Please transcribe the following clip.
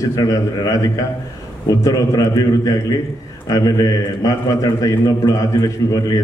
ಚಿತ್ರಣ ಅಂದರೆ ರಾಧಿಕಾ ಉತ್ತರೋತ್ತರ ಅಭಿವೃದ್ಧಿ ಆಗಲಿ. ಆಮೇಲೆ ಮಾತಾಡ್ತಾ ಇನ್ನೊಬ್ಳು ಆದಿಲಕ್ಷ್ಮಿ ಬರಲಿ.